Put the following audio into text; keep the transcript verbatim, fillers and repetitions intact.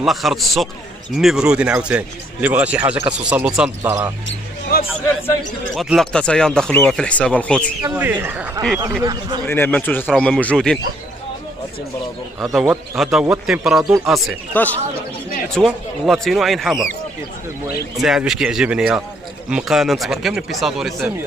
الآخر السوق النيفرودين عاوتاني، اللي بغى شي حاجة كتوصل له حتى للدار. وهاد اللقطة تا هي ندخلوها في الحساب الخوت. ورينا المنتوجات راهما موجودين. هذا هو هذا هو التمبرادو الأصيل. ستاش توا اللاتينو عين حمراء. ساعد باش كيعجبني مقانن تبارك. كامل بيسادوري.